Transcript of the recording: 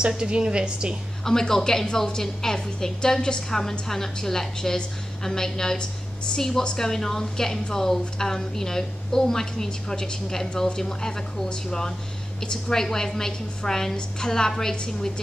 Out of university? Oh my God, get involved in everything. Don't just come and turn up to your lectures and make notes. See what's going on, get involved. You know, all my community projects you can get involved in, whatever course you're on. It's a great way of making friends, collaborating with